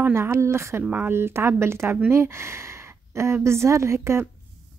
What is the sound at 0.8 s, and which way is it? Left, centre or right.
Speech, right.